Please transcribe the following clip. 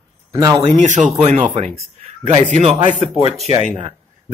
Now, initial coin offerings. Guys, you know, I support China.